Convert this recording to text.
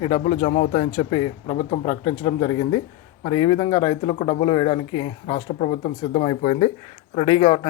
ఈ డబ్బులు జమ అవుతాయని చెప్పి ప్రభుత్వం ప్రకటించడం జరిగింది. మరి ఈ విధంగా రైతులకు డబ్బులు వేయడానికి రాష్ట్ర ప్రభుత్వం సిద్ధమైపోయింది, రెడీగా.